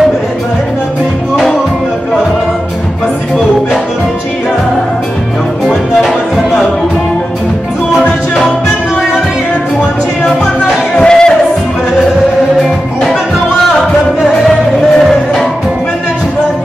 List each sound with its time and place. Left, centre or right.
5.7 s music: centre
8.0 s music: left
11.0 s music: centre
14.2 s music: centre